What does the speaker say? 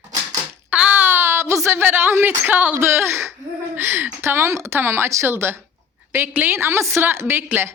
Aa, bu sefer Ahmet kaldı. Tamam, açıldı. Bekleyin ama sıra bekle.